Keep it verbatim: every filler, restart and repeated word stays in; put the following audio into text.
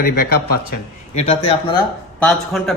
Backup পাচ্ছেন। এটাতে আপনারা পাঁচ ঘন্টা।